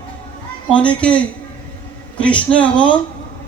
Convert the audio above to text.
অনেকেই কৃষ্ণ এবং